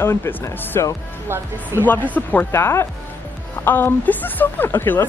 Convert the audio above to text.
Owned business. So love to see we'd love to support that. This is so fun. Okay, let's